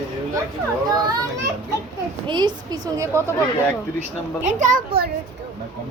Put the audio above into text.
এই পিছন দিয়ে কত বড় দেখো। 31 নম্বর। এটা বড় তো। না।